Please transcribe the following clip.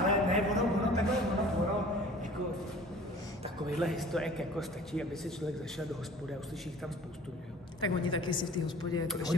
Ale ne, ono takhle, ono, jako takovýhle historek jako stačí, aby si člověk zašel do hospody a uslyší jich tam spoustu, že jo. Tak oni taky si v té hospodě jako ještě.